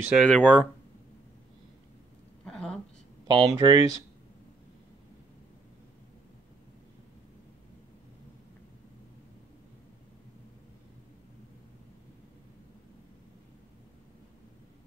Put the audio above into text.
You say they were? Palms. Palm trees?